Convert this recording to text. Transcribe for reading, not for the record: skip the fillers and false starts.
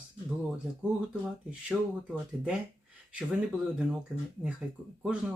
Було для кого готувати, що готувати, де, щоб ви не були одинокими. Нехай кожного.